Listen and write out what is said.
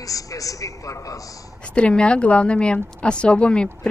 С тремя главными особыми.